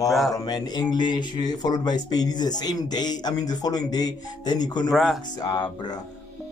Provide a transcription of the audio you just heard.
Tomorrow, man. English followed by Sepedi the same day. I mean, the following day. Then economics. Ah, bruh.